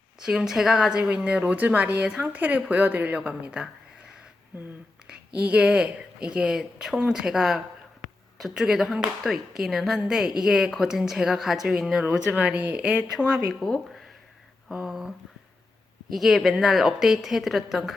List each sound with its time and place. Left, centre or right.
0.2 s a woman's voice: centre
12.0 s speech: centre
13.1 s speech: centre
16.1 s speech: centre